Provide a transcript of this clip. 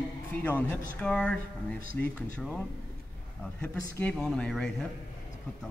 Feet on hips guard, and I have sleeve control. I have hip escape onto my right hip to put the